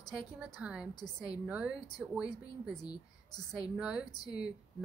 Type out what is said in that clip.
Taking the time to say no to always being busy, to say no to